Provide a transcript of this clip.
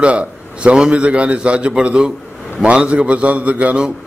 కూడా శ్రమ మీద కానీ సాధ్యపడదు. మానసిక ప్రశాంతతకు గాను.